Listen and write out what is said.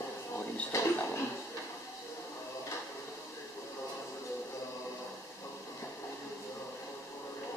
Already installed that one.